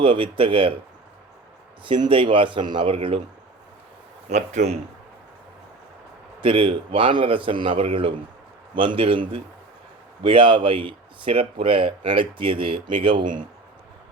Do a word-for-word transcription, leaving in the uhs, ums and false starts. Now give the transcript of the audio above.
வித்தகர் சிந்தைவாசன் அவர்களும் மற்றும் திரு வானரசன் அவர்களும் வந்திருந்து விழாவை சிறப்புற நடத்தியது மிகவும்.